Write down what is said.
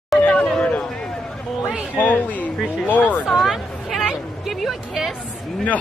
Wait. Holy Lord. Hasan, can I give you a kiss? No.